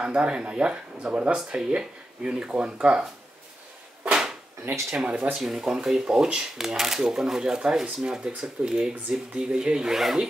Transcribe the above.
शानदार है ना यार, ज़बरदस्त है ये यूनिकॉर्न का। नेक्स्ट है हमारे पास यूनिकॉर्न का ये पाउच, ये यहाँ से ओपन हो जाता है। इसमें आप देख सकते हो ये एक जिप दी गई है, ये वाली।